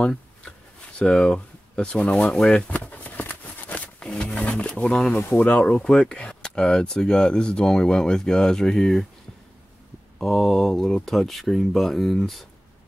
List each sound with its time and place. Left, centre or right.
0.0 s a sound: centre
2.3 s speech: centre
2.7 s a sound: left
4.0 s roaring cats: centre
5.4 s speech: left; by 9.0 s centre
10.1 s speech: centre